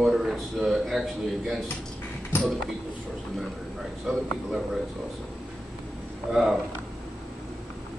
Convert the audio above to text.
Order, it's actually against other people's First Amendment rights. Other people have rights also.